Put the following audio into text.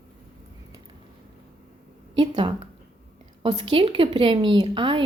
І так, оскільки прямі А.